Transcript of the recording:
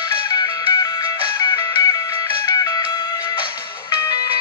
(no speech)